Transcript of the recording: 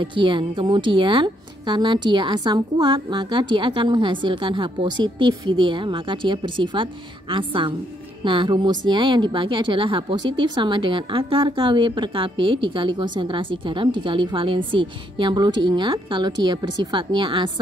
Bagian. Kemudian karena dia asam kuat, maka dia akan menghasilkan H positif gitu ya, maka dia bersifat asam. Nah, rumusnya yang dipakai adalah H positif sama dengan akar Kw per Kb dikali konsentrasi garam dikali valensi. Yang perlu diingat, kalau dia bersifatnya asam,